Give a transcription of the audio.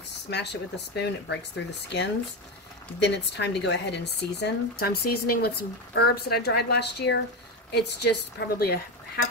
Smash it with a spoon, it breaks through the skins. Then it's time to go ahead and season. So I'm seasoning with some herbs that I dried last year. It's just probably a half.